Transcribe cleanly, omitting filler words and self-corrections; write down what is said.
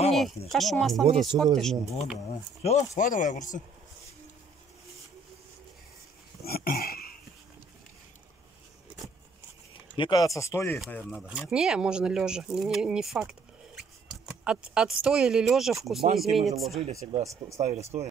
Мало, конечно. Вот Кашу маслом не испортишь. отсюда возьмем. Вот, да. Все, складывай огурцы. Мне кажется, стоя их, наверное, надо, нет? Не, можно лежа, не факт. От стоя или лежа вкус не Банки мы же изменится. ложили всегда, ставили стоя.